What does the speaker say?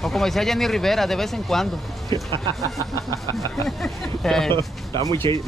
O como decía Jenni Rivera, de vez en cuando. Está muy chido.